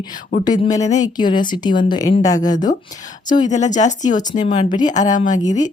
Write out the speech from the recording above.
ಹುಟ್ಟಿದ ಮೇಲೇ ಈ ಕ್ಯೂರಿಯಾಸಿಟಿ ಒಂದು ಎಂಡ್ ಆಗೋದು. ಸೊ ಇದೆಲ್ಲ ಜಾಸ್ತಿ ಯೋಚನೆ ಮಾಡಬೇಡಿ, ಆರಾಮಾಗಿರಿ.